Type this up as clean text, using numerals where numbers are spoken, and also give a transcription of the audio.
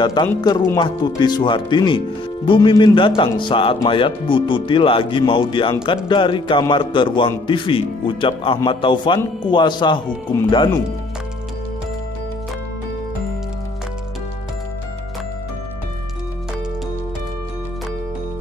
Datang ke rumah Tuti Suhartini. Bu Mimin datang saat mayat Bu Tuti lagi mau diangkat dari kamar ke ruang TV, ucap Ahmad Taufan, kuasa hukum Danu.